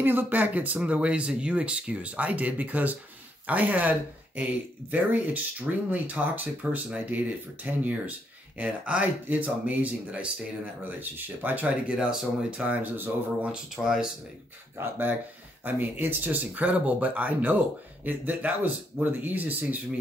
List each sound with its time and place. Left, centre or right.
0.0 s speech: right
11.9 s speech: centre
12.6 s speech: right
13.8 s speech: centre
14.8 s speech: right